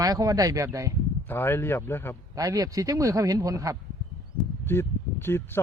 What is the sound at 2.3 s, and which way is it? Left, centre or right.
A man's voice, centre.